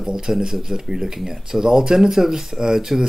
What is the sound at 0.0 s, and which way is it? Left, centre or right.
Speech, right.